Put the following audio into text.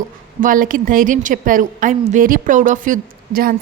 వాళ్ళకి ధైర్యం చెప్పారు. I'm very proud of you, Jhansi.